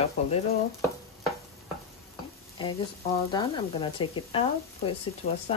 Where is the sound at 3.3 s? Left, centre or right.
Centre.